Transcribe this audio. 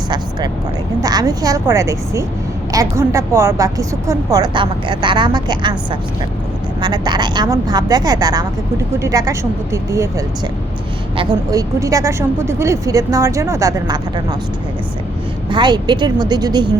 Subscribe করে, কিন্তু আমি খেয়াল করে দেখছি 1 ঘন্টা পর বা কিছুক্ষণ পর তারা আমাকে আনসাবস্ক্রাইব করে দেয়। মানে তারা এমন ভাব দেখায় তারা আমাকে কোটি কোটি টাকা সম্পত্তি দিয়ে ফেলছে। এখন ওই কোটি টাকার সম্পত্তিগুলি ফেরত নেওয়ার জন্য তাদের মাথাটা নষ্ট হয়ে গেছে। ভাই, পেটের মধ্যে যদি